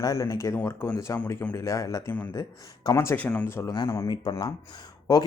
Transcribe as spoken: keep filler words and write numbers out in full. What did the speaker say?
இல்லை இன்றைக்கி எதுவும் ஒர்க் வந்துச்சா, முடிக்க முடியலையா, எல்லாத்தையும் வந்து கமெண்ட் செக்ஷனில் வந்து சொல்லுங்கள். நம்ம மீட் பண்ணலாம். ஓகே.